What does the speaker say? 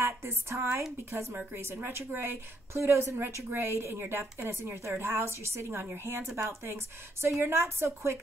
At this time, because Mercury's in retrograde, Pluto's in retrograde, and it's in your third house, you're sitting on your hands about things. So you're not so quick.